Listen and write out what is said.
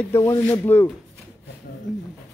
The one in the blue.